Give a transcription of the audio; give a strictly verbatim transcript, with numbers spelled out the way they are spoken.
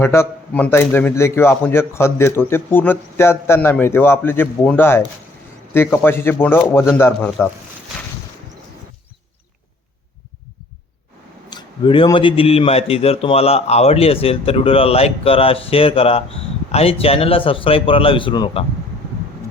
घटक म्हणता येईल जमिनीतले किंवा आपण जे खत देतो ते पूर्ण त्या त्यांना मिळते व आपले जे बोंडं आहे ते कपाशीचे बोंडं वजनदार भरतात. व्हिडिओमध्ये दिलेली माहिती जर तुम्हाला आवडली असेल तर व्हिडिओला लाईक करा, शेअर करा आणि चॅनलला सबस्क्राईब करायला विसरू नका.